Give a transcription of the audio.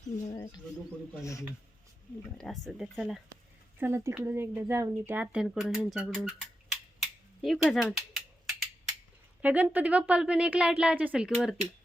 बर. डोकं दुखायला लागलं. बरं, असू दे. चला चला, तिकडून एकदा जाऊन येते आत्यांकडून, ह्यांच्याकडून. येऊ का जाऊन? ह्या गणपती बाप्पाला पण एक लाईट लावायची असेल की वरती.